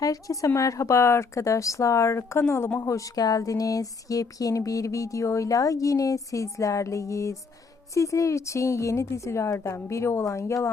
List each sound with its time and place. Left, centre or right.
0.0 s speech: left
2.8 s speech: left